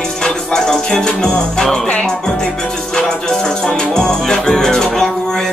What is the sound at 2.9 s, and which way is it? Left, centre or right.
Music, centre.